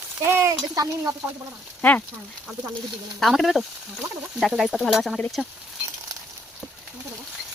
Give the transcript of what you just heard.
এই বেশি চাল নিয়ে নি, অত সবাইকে বলো না। হ্যাঁ। হ্যাঁ, অল্প চাল নিয়ে দুজনে। তা আমাকে দেবে তো? হ্যাঁ, তোমাকে দেবো। দেখো গাইস, কত ভালোবাসা আমাকে, দেখছো? তোমাকে দেবো।